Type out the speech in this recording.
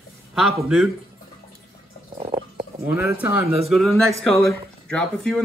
Pop them, dude. One at a time. Let's go to the next color. Drop a few in.